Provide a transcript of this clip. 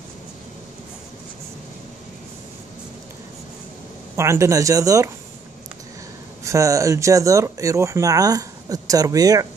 وعندنا جذر، فالجذر يروح مع التربيع.